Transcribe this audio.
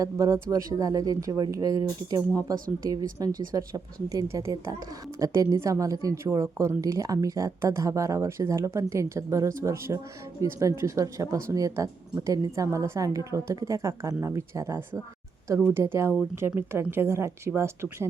बरंच वर्ष झालं, त्यांचे वडील वगैरे होते तेव्हापासून ते 20-25 वर्षापासून त्यांच्यात येतात. त्यांनीच आम्हाला त्यांची ओळख करून दिली. आम्ही काय आत्ता 10-12 वर्ष झालं, पण त्यांच्यात बरंच वर्ष 20-25 वर्षापासून येतात. मग त्यांनीच आम्हाला सांगितलं होतं की त्या काकांना विचारा असं. तर उद्या त्या आऊंच्या मित्रांच्या घराची वास्तुशांती.